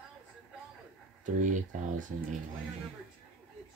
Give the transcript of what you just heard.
3,800.